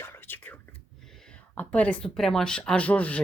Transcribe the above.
А перець тут прямо аж ожив.